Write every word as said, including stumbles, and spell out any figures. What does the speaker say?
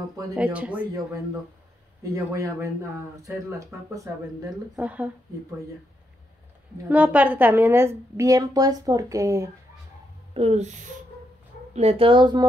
No pueden, yo voy, yo vendo. Y yo voy a, vender, a hacer las papas, a venderlas. Ajá. Y pues ya. Ya. No, aparte también es bien, pues, porque, pues, de todos modos.